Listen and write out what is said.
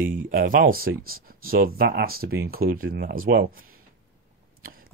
valve seats. So that has to be included in that as well.